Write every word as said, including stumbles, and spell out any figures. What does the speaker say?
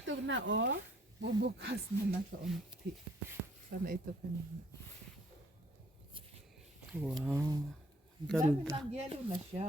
Ito na oh. Bubukas na na kaunti. Sana ito kanina. Wow. Dami Ganda. Nag-yellow na siya.